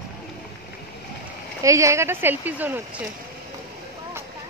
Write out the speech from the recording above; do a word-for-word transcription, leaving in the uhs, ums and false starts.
এই জায়গাটা selfie zone হচ্ছে।